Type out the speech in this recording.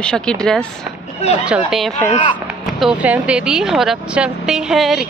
उषा की ड्रेस, चलते हैं फ्रेंड्स। तो फ्रेंड्स दे दी और अब चलते हैं।